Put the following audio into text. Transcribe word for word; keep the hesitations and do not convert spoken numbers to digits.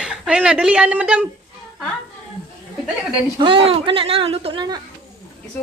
Ay na, dali na, madam. Ha? Dali na din siya. Oh, kana na, luto na na.